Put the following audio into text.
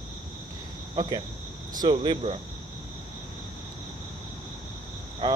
Okay, so Libra.